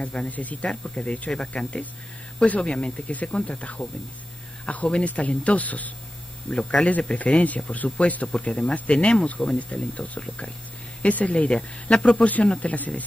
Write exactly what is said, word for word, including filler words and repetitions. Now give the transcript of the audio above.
Va a necesitar, porque de hecho hay vacantes, pues obviamente que se contrata jóvenes, a jóvenes talentosos, locales de preferencia, por supuesto, porque además tenemos jóvenes talentosos locales. Esa es la idea. La proporción no te la sé decir.